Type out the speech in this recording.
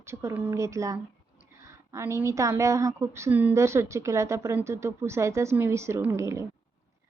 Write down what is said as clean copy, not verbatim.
करून घेतला आणि मी तांब्या हा खूप सुंदर स्वच्छ केला होता, परंतु तो पुसायचाच मी विसरून गेले.